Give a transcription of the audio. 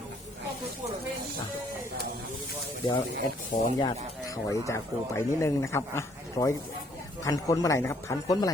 เดี๋ยวแอดขออนุญาตถอยจากปูไปนิดนึงนะครับอ่ะถอย พันคนเมื่อไหร่นะครับพันคนเมื่อไหร่